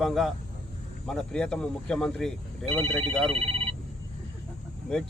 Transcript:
మన ప్రియతమ ముఖ్యమంత్రి రేవంత్ రెడ్డి గారు.